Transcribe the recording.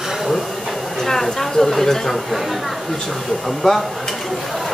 응? 장소도 괜찮고, 위치도 좋고. 안 봐?